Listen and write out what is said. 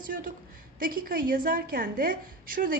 Yazıyorduk. Dakikayı yazarken de şuradaki